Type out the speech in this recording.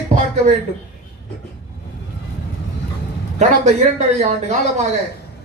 பார்க்க வேண்டும். கடந்த 2.5 ஆண்டு காலமாக.